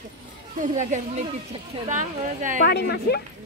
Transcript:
रगड़ने की चक्कर। પાણીમાં છે.